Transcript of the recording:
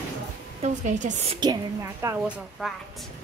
Those guys just scared me. I thought it was a rat.